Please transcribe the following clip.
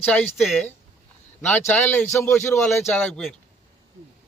ఛాయ్ ఇస్తే నా ఛాయల్ని ఇసం పోసిరు, వాళ్ళే ఛాయ్ తాగిపోయారు.